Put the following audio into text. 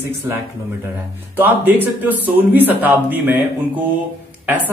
6 lakh kilometre है। तो आप देख सकते हो 16वीं शताब्दी में उनको ऐसा।